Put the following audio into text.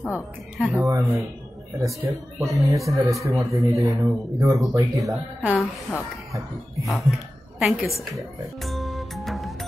ನಾವು rescue 14 ಇಯರ್ಸಿಂದ rescue ಮಾಡ್ತೀನಿ. ಇದು ಏನು ಇದುವರೆಗೂ ಬೈಟ್ ಇಲ್ಲ. Happy. Okay, thank you sir.